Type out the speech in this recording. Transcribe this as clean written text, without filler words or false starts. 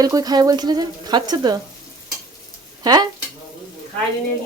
কই খায় বলছিল যে খাচ্ছে তো? হ্যাঁ। খাইনি।